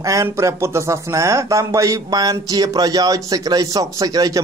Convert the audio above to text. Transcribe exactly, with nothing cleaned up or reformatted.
អានព្រះពុទ្ធសាសនា ដើម្បីបានជាប្រយោជន៍សេចក្តីសុខសេចក្តី។